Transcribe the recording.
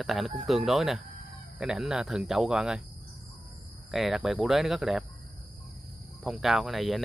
Cái tàn nó cũng tương đối nè. Cái này ảnh thần chậu các bạn ơi. Cây này đặc biệt bộ đế nó rất là đẹp, phong cao. Cái này về anh.